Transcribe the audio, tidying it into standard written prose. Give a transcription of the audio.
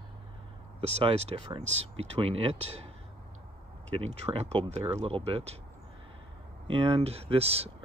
The size difference between it, getting trampled there a little bit, and this